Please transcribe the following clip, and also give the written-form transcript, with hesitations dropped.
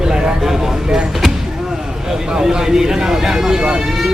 ดีแล้วนะ